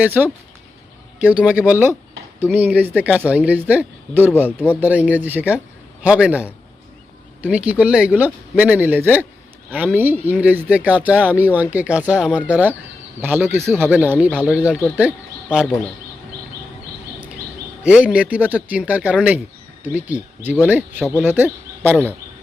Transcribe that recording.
পেয়েছো, কেউ তোমাকে বলল তুমি ইংরেজিতে কাঁচা, ইংরেজিতে দুর্বল, তোমার দ্বারা ইংরেজি শেখা হবে না। তুমি কি করলে? এইগুলো মেনে নিলে যে আমি ইংরেজিতে কাঁচা, আমি অঙ্কে কাঁচা, আমার দ্বারা ভালো কিছু হবে না, আমি ভালো রেজাল্ট করতে পারবো না। এই নেতিবাচক চিন্তার কারণেই তুমি কি জীবনে সফল হতে পারো না।